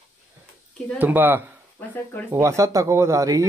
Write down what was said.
ತುಂಬಾ ಹೊಸ ತಗೋಬೋದು. ಆ.